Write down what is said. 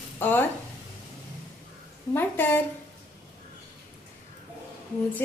और मटर। मुझे।